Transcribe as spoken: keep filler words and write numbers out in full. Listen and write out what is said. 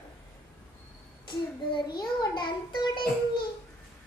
ചിതറി ഓടാൻ തുടങ്ങി.